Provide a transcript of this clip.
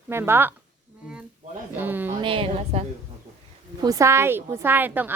แม่นบ่ แม่น แม่นว่าซะ ผู้ชายต้อง